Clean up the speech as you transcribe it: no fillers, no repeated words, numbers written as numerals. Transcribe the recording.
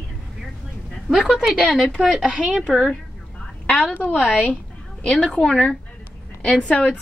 Look what they done. They put a hamper out of the way in the corner, and so it's